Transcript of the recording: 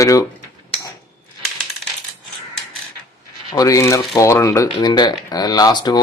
ഒരു ഇന്നർ കോറുണ്ട്. ഇതിന്റെ ലാസ്റ്റ്.